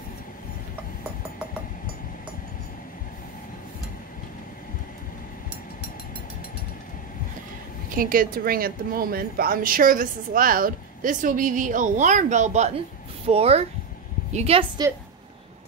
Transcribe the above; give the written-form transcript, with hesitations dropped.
I can't get it to ring at the moment, but I'm sure this is loud. This will be the alarm bell button for, you guessed it,